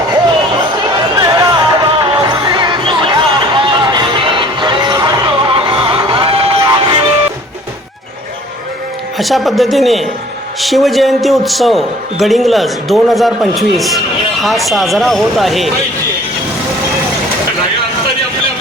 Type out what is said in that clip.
अशा पद्धतीने शिवजयंती उत्सव गडहिंग्लज 2025 हा साजरा होत आहे. आपल्या.